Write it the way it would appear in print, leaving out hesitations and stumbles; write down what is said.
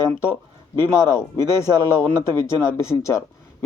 భీమారావు విదేశాలలో ఉన్నత విద్యను అభ్యసించారు.